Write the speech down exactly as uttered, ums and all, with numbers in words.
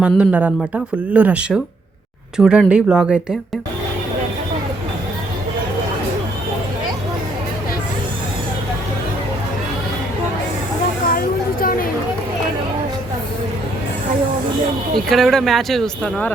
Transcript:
మంది ఉన్నారనమాట, full rush. చూడండి వ్లాగ్ అయితే. ఇక్కడ కూడా మ్యాచ్ చూస్తాను.